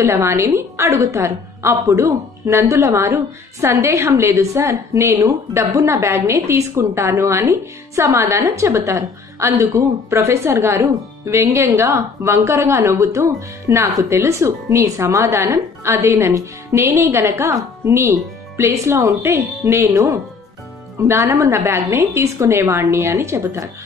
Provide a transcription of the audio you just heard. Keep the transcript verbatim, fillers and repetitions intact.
వారిని అడుగుతారు. అప్పుడు నందుల వారు, సందేహం లేదు సార్, నేను డబ్బున్న బ్యాగ్నే తీసుకుంటాను అని సమాధానం చెబుతారు. అందుకు ప్రొఫెసర్ గారు వ్యంగ్యంగా వంకరగా నవ్వుతూ, నాకు తెలుసు నీ సమాధానం అదేనని, నేనే గనక నీ ప్లేస్లో ఉంటే నేను జ్ఞానమున్న బ్యాగ్నే తీసుకునేవాణ్ణి అని చెబుతారు.